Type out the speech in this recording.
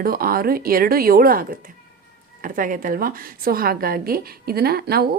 2627 ಆಗುತ್ತೆ. ಅರ್ಥ ಆಗೈತಲ್ವಾ? ಸೊ ಹಾಗಾಗಿ ಇದನ್ನು ನಾವು.